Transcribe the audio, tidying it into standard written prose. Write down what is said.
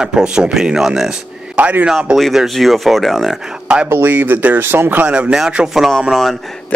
My personal opinion on this. I do not believe there's a UFO down there. I believe that there's some kind of natural phenomenon.